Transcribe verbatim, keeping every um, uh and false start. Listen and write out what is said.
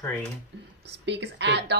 Tree. Speaks at.